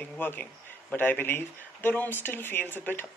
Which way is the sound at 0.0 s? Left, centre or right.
Left.